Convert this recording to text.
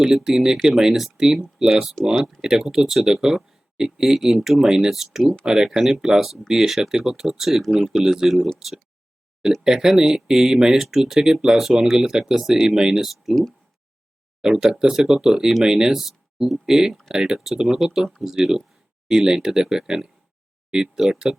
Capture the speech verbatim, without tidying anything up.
করলে তিন একে মাইনাস তিন প্লাস ওয়ান, এটা কত হচ্ছে দেখো এ into minus two, আর এখানে প্লাস বি এর সাথে কত হচ্ছে গুণন করলে জিরো হচ্ছে। তাহলে এখানে এই মাইনাস টু থেকে প্লাস ওয়ান গেলে থাকতেছে এই মাইনাস টু, তারপর থাকতেছে কত এই মাইনাস টু এ, আর এটা হচ্ছে তোমার কত জিরো। এই লাইনটা দেখো এখানে, এই অর্থাৎ।